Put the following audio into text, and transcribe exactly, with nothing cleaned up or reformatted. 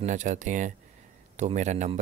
करना चाहते हैं तो मेरा नंबर।